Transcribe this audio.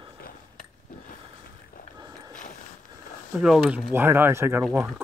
Look at all this white ice I gotta walk.